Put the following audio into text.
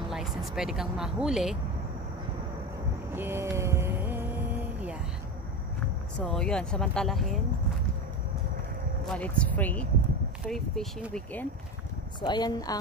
License, pwede kang mahuli. Yeah. So, yun, samantalahin while it's free. Free fishing weekend. So, ayan ang